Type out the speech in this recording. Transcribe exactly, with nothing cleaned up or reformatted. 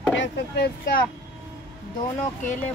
देख सकते हैं इसका दोनों केले।